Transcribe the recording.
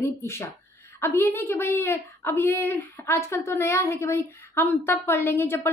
ईशा। अब ये नहीं कि भाई अब ये आजकल तो नया है कि भाई हम तब पढ़ लेंगे जब पढ़।